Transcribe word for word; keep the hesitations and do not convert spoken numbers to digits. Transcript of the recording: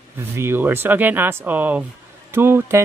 viewers. So again, as of two ten.